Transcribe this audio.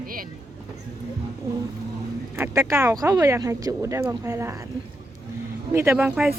หากแต่เก่าเขาบ่อยากให้จูดได้บั้งไฟล้าน มีแต่บั้งไฟ